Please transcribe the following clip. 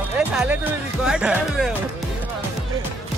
अरे साले तुम रिकॉर्ड कर रहे हो।